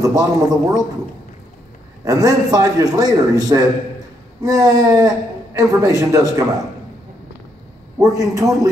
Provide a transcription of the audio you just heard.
The bottom of the whirlpool. And then 5 years later, he said, nah, information does come out. Working totally.